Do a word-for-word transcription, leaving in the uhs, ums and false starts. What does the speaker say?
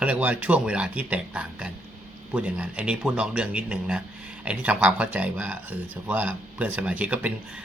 เขาเรียกว่าช่วงเวลาที่แตกต่างกัน พูดอย่างนั้นอันนี้พูดนอกเรื่องนิดนึงนะไอ้ที่ทำความเข้าใจว่าเออสมมติว่าเพื่อนสมาชิกก็เป็น